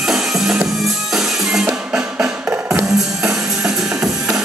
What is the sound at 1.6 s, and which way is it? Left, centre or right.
Music, centre.